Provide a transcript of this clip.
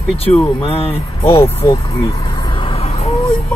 Pichu, man. Oh, fuck me.